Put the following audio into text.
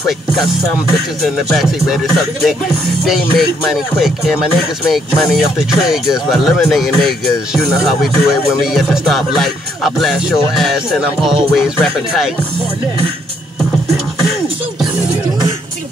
Quick, got some bitches in the backseat ready to suck dick. They make money quick, and my niggas make money off the triggers by eliminating niggas. You know how we do it when we at the stoplight. I blast your ass and I'm always rapping tight.